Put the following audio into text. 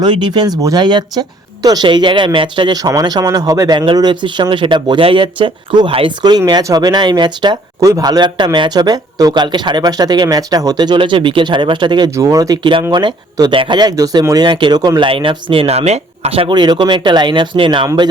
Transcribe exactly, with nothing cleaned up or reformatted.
Defence বোঝাই যাচ্ছে। তো সেই জায়গায় ম্যাচটা যে সমানে সমানে হবে বেঙ্গালুরু এফসির সঙ্গে, সেটা বোঝাই যাচ্ছে। খুব high scoring match হবে না এই ম্যাচটা, খুবই ভালো একটা ম্যাচ হবে। তো কালকে সাড়ে পাঁচটা থেকে ম্যাচটা হতে চলেছে, বিকেল সাড়ে পাঁচটা থেকে যুবভারতী ক্রীড়াঙ্গনে। তো দেখা যাক জোসে মলিনা কিরকম লাইন আপস নিয়ে নামে। আশা করি এরকম একটা লাইন আপস নিয়ে নামবে।